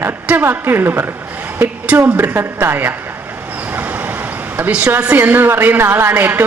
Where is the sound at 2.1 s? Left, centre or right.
Right.